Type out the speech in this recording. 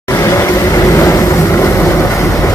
(no speech)